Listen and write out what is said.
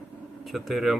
4.